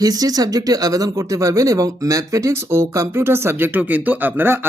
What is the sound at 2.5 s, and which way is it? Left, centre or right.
Speech, right.